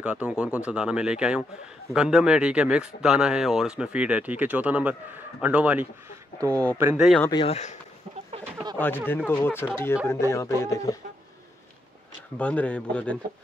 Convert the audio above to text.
दिखाता हूँ कौन कौन सा दाना मैं लेके आया हूँ। गंदम है, ठीक है, मिक्स दाना है और उसमें फीड है, ठीक है, चौथा नंबर अंडों वाली। तो परिंदे यहाँ पे यार आज दिन को बहुत सर्दी है, परिंदे यहाँ पे ये देखें बंद रहे हैं पूरा दिन।